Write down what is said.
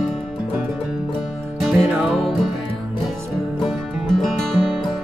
I've been all around this world.